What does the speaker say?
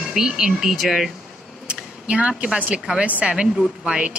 Be integer. यहाँ आपके पास लिखा हुआ है 7 रूट वाई।